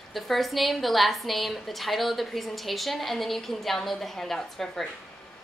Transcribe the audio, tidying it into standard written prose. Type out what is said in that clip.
The first name, the last name, the title of the presentation, and then you can download the handouts for free.